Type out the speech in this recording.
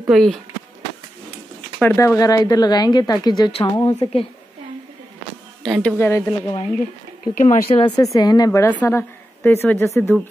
कोई पर्दा वगैरह इधर लगाएंगे ताकि जो छाँव हो सके, टेंट वगैरह इधर लगवाएंगे, क्योंकि माशाल्लाह से सहन है बड़ा सारा, तो इस वजह से धूप।